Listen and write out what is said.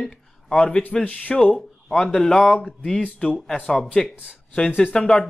Or which will show on the log these two sObjects. So in system.